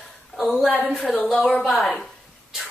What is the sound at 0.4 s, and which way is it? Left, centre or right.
Speech, centre.